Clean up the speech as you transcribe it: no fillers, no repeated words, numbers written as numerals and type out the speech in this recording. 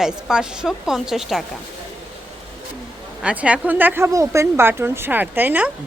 Price 550 টাকা। আচ্ছা, এখন দেখাবো open button shirt, তাই না?